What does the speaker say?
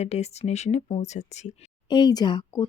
ডেস্টিনেশনে পৌঁছাচ্ছি। এই যা।